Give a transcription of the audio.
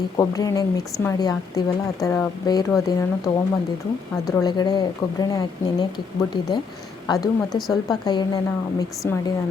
ಕೊಬ್ಬರಿ ಎಣ್ಣೆಗೆ ಮಿಕ್ಸ್ ಮಾಡಿ ಹಾಕ್ತೀವಲ್ಲ, ಆ ಥರ ಬೇರು ಅದೇನೋ ತೊಗೊಂಬಂದಿದ್ರು. ಅದರೊಳಗಡೆ ಕೊಬ್ಬರಿ ಎಣ್ಣೆ ಹಾಕಿ ನೆನೆಯೋಕೆ ಇಟ್ಬಿಟ್ಟಿದ್ದೆ ಅದು. ಮತ್ತು ಸ್ವಲ್ಪ ಕೈ ಎಣ್ಣೆನ ಮಿಕ್ಸ್ ಮಾಡಿ ನಾನು.